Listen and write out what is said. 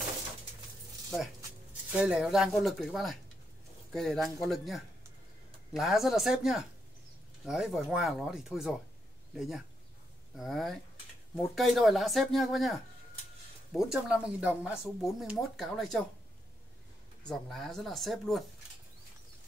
Đây, cây này nó đang có lực rồi các bác này. Cây này đang có lực nhá. Lá rất là xếp nhá. Đấy, vòi hoa của nó thì thôi rồi. Đây nhá. Đấy. Một cây thôi, lá xếp nhá các bác nhá. 450.000 đồng, mã số 41 cáo Lai Châu. Dòng lá rất là xếp luôn.